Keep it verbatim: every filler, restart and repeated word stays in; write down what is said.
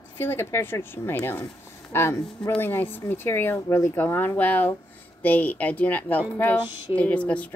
Feel like a pair of shorts you might own. Um, really nice material, really go on well. They uh, do not Velcro. They just go straight.